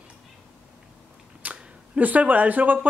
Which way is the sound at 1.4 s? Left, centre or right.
Right.